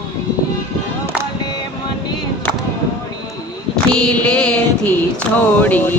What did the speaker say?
ભલે મને છોડી. ખીલેથી છોડી.